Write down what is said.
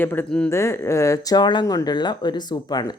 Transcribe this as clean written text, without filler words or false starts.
പരിചയപ്പെടുത്തുന്നത് ചോളം കൊണ്ടുള്ള ഒരു സൂപ്പാണ്.